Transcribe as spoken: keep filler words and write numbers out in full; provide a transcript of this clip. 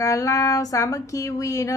ลาวสามัคคีวีเนอะ